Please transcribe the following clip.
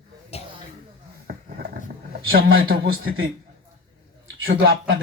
সম্মানিত উপস্থিতি, শুধু আপনাদের।